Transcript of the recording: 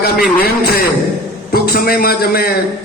આગામી નેમ છે. ટૂંક સમયમાં જ અમે.